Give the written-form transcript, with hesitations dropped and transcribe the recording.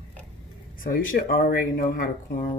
So you should already know how to cornrow.